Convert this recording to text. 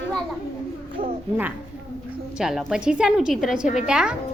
ના. ચલો, પછી શાનું ચિત્ર છે બેટા?